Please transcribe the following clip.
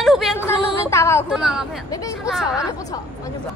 路边哭，路边大爆哭，没不丑，完全不丑，完全不丑。